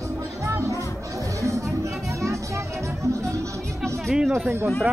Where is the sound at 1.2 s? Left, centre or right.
Right.